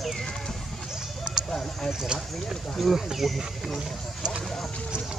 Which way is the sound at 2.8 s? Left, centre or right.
Centre.